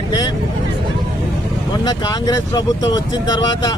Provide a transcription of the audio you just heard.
అంటే మొన్న కాంగ్రెస్ ప్రభుత్వం వచ్చిన తర్వాత.